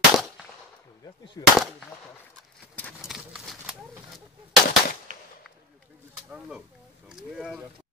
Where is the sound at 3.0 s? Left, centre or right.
Centre.